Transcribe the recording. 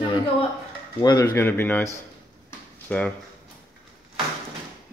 Now we go up. Weather's gonna be nice. So.